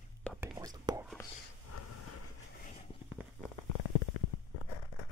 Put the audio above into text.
Tapping with the balls.